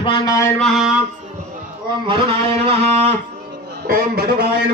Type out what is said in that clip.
పాండాయ నమః. ఓం వరుణాయ నమః. ఓం బటుకాయ.